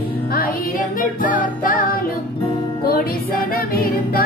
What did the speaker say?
ஆயிரங்கள் பார்த்தாலும் கோடி சனம் இருந்தாலும்.